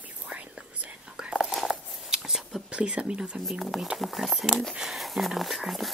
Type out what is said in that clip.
Before I lose it, okay. So, but please let me know if I'm being way too aggressive, and I'll try to.